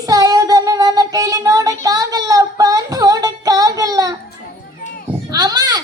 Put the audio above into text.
ಸಾಯೋದನ್ನು ನನ್ನ ಕೈಲಿ ನೋಡಕ್ಕಾಗಲ್ಲಪ್ಪ, ನೋಡಕ್ಕಾಗಲ್ಲ. ಅಮ್ಮ.